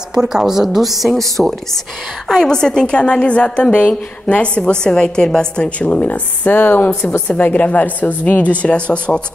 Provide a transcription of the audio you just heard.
Por causa dos sensores. Aí você tem que analisar também, né, se você vai ter bastante iluminação, se você vai gravar seus vídeos, tirar suas fotos.